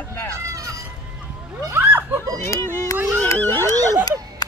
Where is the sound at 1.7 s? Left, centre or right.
Right.